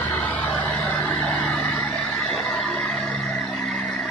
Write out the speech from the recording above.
(no speech)